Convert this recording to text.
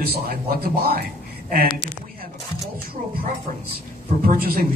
Decide what to buy. And if we have a cultural preference for purchasing